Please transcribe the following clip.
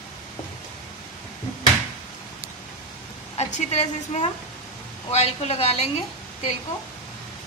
अच्छी तरह से इसमें हम ऑयल को लगा लेंगे, तेल को।